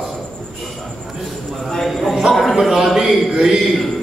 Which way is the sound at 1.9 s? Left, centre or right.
Centre.